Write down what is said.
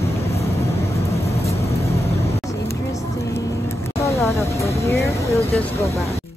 It's interesting. A lot of food here. We'll just go back.